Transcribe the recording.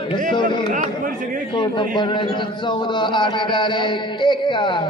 Code number रहेको छ 14, army barrack 1 का।